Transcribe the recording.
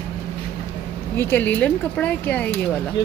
ये क्या लीलन कपड़ा है, क्या है ये वाला?